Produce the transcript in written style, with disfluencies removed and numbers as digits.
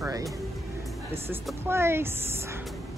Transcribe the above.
This is the place.